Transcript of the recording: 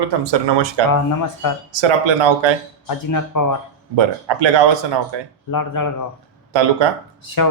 प्रथम सर नमस्कार. हा, नमस्कार. सर, आपलं नाव काय? अजिनाथ पवार. बरं, आपल्या गावाचं नाव काय? लाडजळगाव. तालुका? शाहू.